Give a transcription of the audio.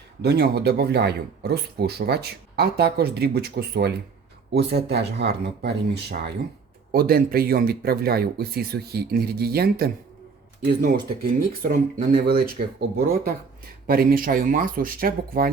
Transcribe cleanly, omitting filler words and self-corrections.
До нього додаю розпушувач, а також дрібочку солі. Усе теж гарно перемішаю. Один прийом відправляю усі сухі інгредієнти. І знову ж таки міксером на невеличких оборотах перемішаю масу ще буквально.